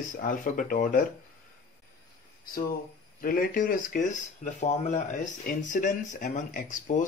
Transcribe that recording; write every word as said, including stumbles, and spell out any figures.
Alphabet order. So relative risk is, the formula is incidence among exposed.